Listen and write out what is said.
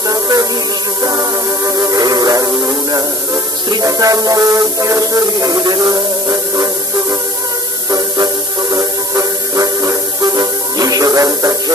Felicità e la luna strizzando l'occhio sorriderà. Dice tanta.